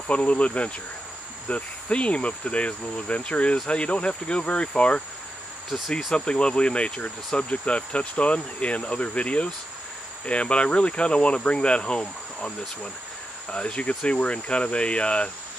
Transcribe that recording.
On a little adventure. The theme of today's little adventure is how you don't have to go very far to see something lovely in nature. It's a subject I've touched on in other videos, but I really kind of want to bring that home on this one. As you can see, we're in kind of a